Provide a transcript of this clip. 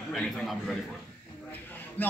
Anything, I'll be ready for it. Now,